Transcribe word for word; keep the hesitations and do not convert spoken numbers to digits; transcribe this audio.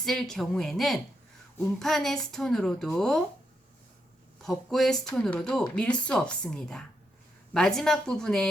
있을 경우에는 운판의 스톤으로도 법고의 스톤으로도 밀 수 없습니다. 마지막 부분에.